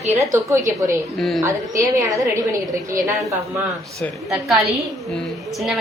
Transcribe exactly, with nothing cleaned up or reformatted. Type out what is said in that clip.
கீரை தொக்கு வைக்க போறேன். அதுக்கு தேவையானதை ரெடி பண்ணிக்கிட்டு இருக்கேன். என்னன்னு பாப்போமா? சரி. தக்காளி, ம். சின்ன.